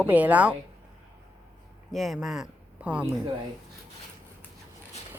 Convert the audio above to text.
เบแล้ว แย่มาก พ่อมึง นี่คืออะไร